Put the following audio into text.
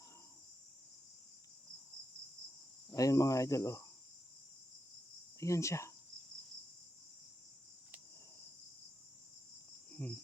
Ayun mga idol, oh. Ayan siya.